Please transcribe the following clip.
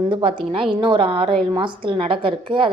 வந்து பார்த்திங்கன்னா இன்னும் ஒரு 6-7 மாதத்துல நடக்க இருக்குது.